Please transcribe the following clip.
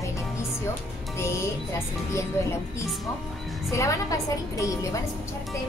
Beneficio de Trascendiendo el Autismo. Se la van a pasar increíble, van a escuchar temas.